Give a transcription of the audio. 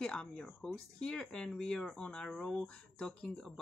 I'm your host here, and we are on our roll talking about.